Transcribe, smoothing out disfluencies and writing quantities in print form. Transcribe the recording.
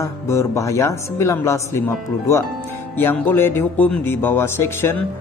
Berbahaya 1952 yang boleh dihukum di bawah Seksyen